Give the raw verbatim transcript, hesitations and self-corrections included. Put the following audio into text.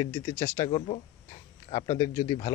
দিতে চেষ্টা করব। আপনাদের যদি ভালো।